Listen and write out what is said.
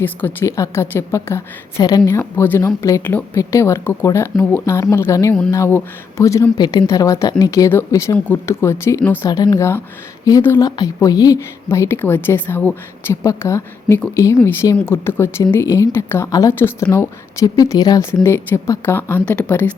తీసుకొచ్చి, అక్క చెప్పక్క, శరణ్య భోజనం ప్లేట్లో పెట్టే వరకు కూడా నువ్వు నార్మల్గానే ఉన్నావు. భోజనం పెట్టిన తర్వాత నీకేదో విషయం గుర్తుకు వచ్చి నువ్వు సడన్గా ఏదోలా అయిపోయి బయటికి వచ్చేసావు. చెప్పక్క, నీకు ఏం విషయం గుర్తుకొచ్చింది? ఏంటక్క అలా చూస్తున్నావు? చెప్పి తీరాల్సిందే చెప్పక్క, అంతటి పరిస్థితి.